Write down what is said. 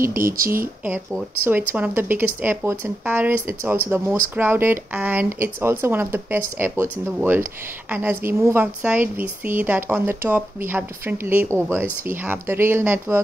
CDG Airport. So it's one of the biggest airports in Paris. It's also the most crowded, and it's also one of the best airports in the world. And as we move outside, we see that on the top we have different layovers. We have the rail network.